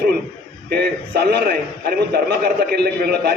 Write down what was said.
ते चालणार नाही आणि म्हणून धर्माकरता केलेलं एक वेगळं कार्य.